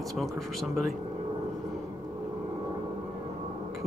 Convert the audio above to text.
Smoker for somebody.